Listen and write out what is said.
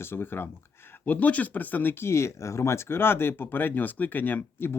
Часових рамок. Водночас представники громадської ради попереднього скликання і